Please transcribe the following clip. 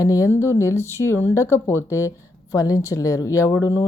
ఆయన యందు నిలిచి ఉండకపోతే ఫలించలేరు. ఎవడును.